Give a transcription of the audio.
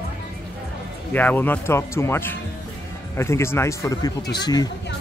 Yeah, I will not talk too much. I think it's nice for the people to see.